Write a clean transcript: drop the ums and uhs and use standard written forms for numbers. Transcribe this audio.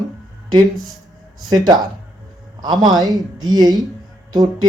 ট্রেন্ডসেটার। আমায় দিয়েই তো।